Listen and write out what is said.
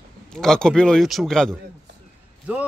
Kako bilo juče u gradu?